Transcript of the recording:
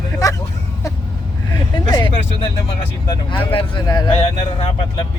Hindi. Kasi personal naman kasi yung tanong mo. Ah, personal. Kaya nararapat lang.